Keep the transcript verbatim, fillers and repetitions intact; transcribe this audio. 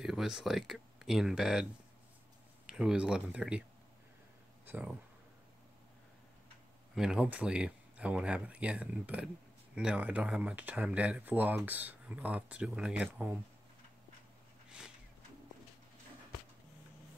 It was like in bed. It was eleven thirty. So, I mean, hopefully that won't happen again, but no, I don't have much time to edit vlogs. I'll have to do it when I get home.